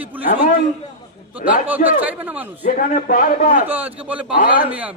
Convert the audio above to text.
এমন তো তার পদত্যাগ চাইবে না মানুষ? যেখানে বারবার তো আজকে বলে বাংলার মেয়ে আমি।